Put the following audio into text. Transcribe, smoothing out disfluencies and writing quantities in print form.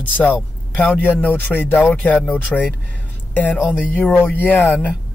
Sell. Pound yen, no trade. Dollar CAD, no trade. And on the euro yen,